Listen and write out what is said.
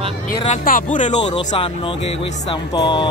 Ma in realtà pure loro sanno che questa è un po'